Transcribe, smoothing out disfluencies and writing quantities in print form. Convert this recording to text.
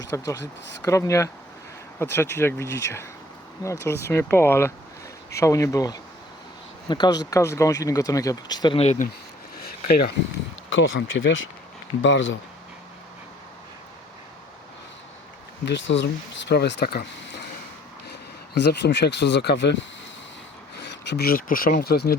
Już tak trochę skromnie, a trzeci jak widzicie. No to w sumie po, ale szału nie było. No każdy gałąź inny gatunek jabłek, 4 na 1. Kejra, kocham cię, wiesz? Bardzo. Wiesz co, sprawa jest taka. Zepsuł mi się ekspres do kawy. Przybliżę z puszczoną, która jest nie.